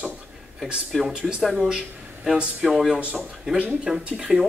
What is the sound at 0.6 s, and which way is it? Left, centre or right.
Speech, centre.